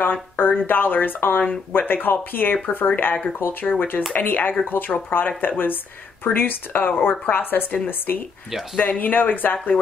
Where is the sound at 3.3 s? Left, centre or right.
Left.